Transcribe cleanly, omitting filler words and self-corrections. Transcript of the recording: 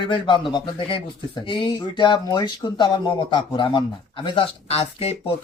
পরিবেশ বান্ধব, আপনি দেখেই বুঝতেছেন। এই দুইটা মহিষ কিন্তু আমার মমতা আপুর, আমার না। আমি জাস্ট আজকেই।